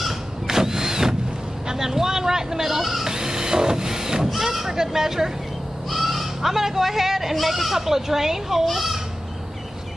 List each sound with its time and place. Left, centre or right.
0.5 s a sound: centre
3.1 s printer: centre
4.3 s sheep: centre
5.9 s speech: centre